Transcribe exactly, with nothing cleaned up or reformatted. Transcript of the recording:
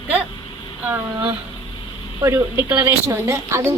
ഒരു ഡിക്ലറേഷൻ ഉണ്ട്, അതും.